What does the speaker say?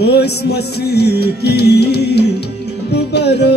ٲسۍ مسکی بہٕ۔